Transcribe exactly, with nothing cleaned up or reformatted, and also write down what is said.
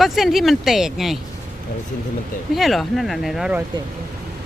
ก็เส้นที่มันแตกไง อะไรเส้นที่มันแตก ไม่ใช่เหรอ นั่นน่ะในรอยแตก